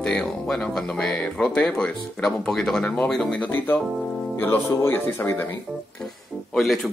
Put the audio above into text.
O bueno, cuando me rote, pues grabo un poquito con el móvil, un minutito, y os lo subo y así sabéis de mí. Hoy le he hecho un